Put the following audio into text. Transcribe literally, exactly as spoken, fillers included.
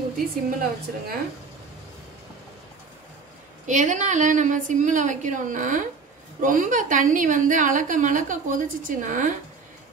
ஊற்றி சிம்மில் வச்சுருங்க. எதனால் நம்ம சிம்மில் வைக்கிறோன்னா, ரொம்ப தண்ணி வந்து அளக்க மலக்க கொதிச்சிச்சுன்னா.